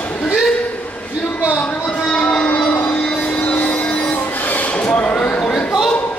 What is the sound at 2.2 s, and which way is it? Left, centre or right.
Music, centre.